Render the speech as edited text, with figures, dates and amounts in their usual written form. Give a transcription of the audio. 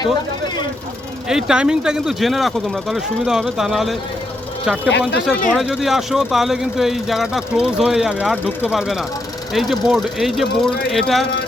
তো এই টাইমিংটা কিন্তু জেনে রাখো তোমরা, তাহলে সুবিধা হবে। তা নাহলে 4:50-এর পরে যদি আসো তাহলে কিন্তু এই জায়গাটা ক্লোজ হয়ে যাবে, আর ঢুকতে পারবে না। এই যে বোর্ড, এটা।